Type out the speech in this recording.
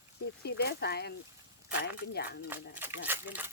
ฉีดได้สายอัน สายมันเป็นอย่างนี้ก็ได้ อย่างเป็น